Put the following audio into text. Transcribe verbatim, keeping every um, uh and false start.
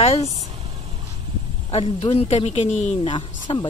Andun kami kanina. Saan ba?